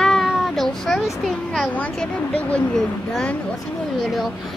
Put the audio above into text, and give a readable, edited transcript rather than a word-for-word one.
The first thing I want you to do when you're done watching this video.